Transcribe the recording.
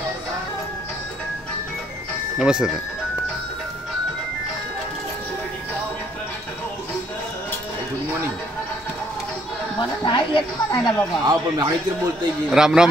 Namaste sir. Good morning. मला नाही येत म्हणायला बाबा. हा, पण आम्ही तर बोलतोय की. राम राम.